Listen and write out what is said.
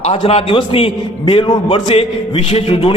આજના દિવસની બેલુર બરસે વિશેષ ઉજવણી.